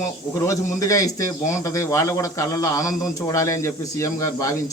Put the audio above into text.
ఒక రోజు ముందుగా ఇస్తే బాగుంటుంది, వాళ్ళు కూడా కళ్ళల్లో ఆనందం చూడాలి అని చెప్పి సీఎం గారు భావించి.